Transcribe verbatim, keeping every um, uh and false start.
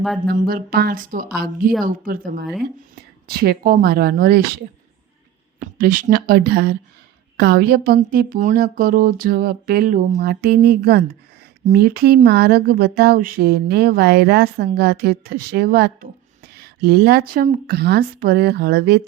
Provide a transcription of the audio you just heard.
બાદ નંબર પાંચ, તો આગિયા ઉપર તમારે છેકો મારવાનો રહેશે. પ્રશ્ન અઢાર, કાવ્ય પંક્તિ પૂર્ણ કરો. જવાબ પહેલું, માટીની ગંધ મીઠી માર્ગ બતાવશે ને વાયરા સંગાથે થશે વાતો, લીલાછમ ઘાસ પરે હળવે.